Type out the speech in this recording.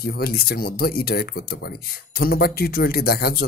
কিভাবে লিস্টের মধ্যে ইটারেট করতে পারি। ধন্যবাদ টিউটোরিয়ালটি দেখার জন্য।